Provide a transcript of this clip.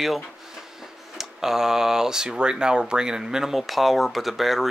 Let's see, right now we're bringing in minimal power, but the battery